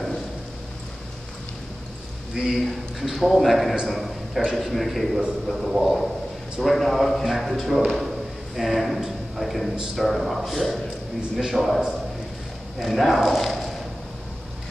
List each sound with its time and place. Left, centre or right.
2.3 s a man's voice: centre
12.8 s speech: centre